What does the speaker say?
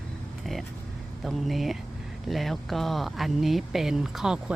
เนี่ย ตรงนี้ แล้วก็อันนี้เป็นข้อควร